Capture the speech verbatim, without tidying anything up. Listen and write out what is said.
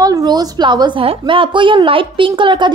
रोज flowers है। मैं आपको यह light pink colour का।